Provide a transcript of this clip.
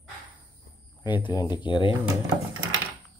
Oke, itu yang dikirim ya.